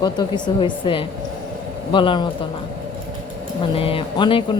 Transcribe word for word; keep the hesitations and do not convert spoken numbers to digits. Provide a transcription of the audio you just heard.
কত কিছু হয়েছে বলার মতো না, মানে অনেক।